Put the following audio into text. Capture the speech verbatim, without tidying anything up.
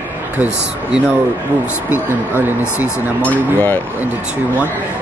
Because, you know, Wolves beat them early in the season at Molineux, Right. ended two one.